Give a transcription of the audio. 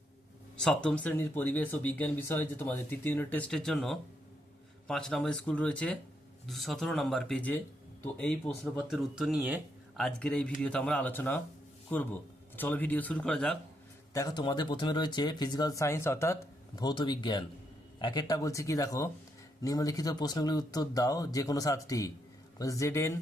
সপ্তম শ্রেণীর পরিবেশ ও বিজ্ঞান বিষয়ে যে তোমাদের তৃতীয় ইউনিট টেস্টের জন্য 5 নম্বর স্কুল রয়েছে 217 নম্বর পেজে। তো এই প্রশ্নপত্রের উত্তর নিয়ে আজকের এই ভিডিওতে আমরা আলোচনা করব। চলো ভিডিও শুরু করা যাক। দেখো, তোমাদের প্রথমে রয়েছে ফিজিক্যাল সায়েন্স অর্থাৎ ভৌত বিজ্ঞান। এক একটা বলছে কি, দেখো, নিম্নলিখিত প্রশ্নগুলির উত্তর দাও যে কোনো সাতটি। ZN।